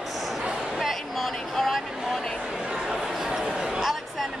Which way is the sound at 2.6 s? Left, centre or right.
Right.